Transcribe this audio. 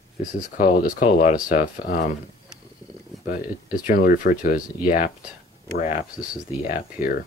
This is called, it's called a lot of stuff, but it's generally referred to as Yapped Wraps. This is the Yap here.